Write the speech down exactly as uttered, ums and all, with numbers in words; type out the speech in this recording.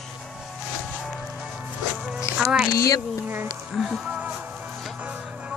All right, Yep. Teasing her.